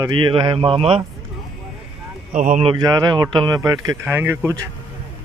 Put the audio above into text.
और ये रहे मामा। अब हम लोग जा रहे हैं होटल में बैठ के खाएंगे कुछ।